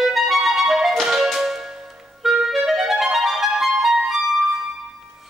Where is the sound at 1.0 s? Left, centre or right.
Centre.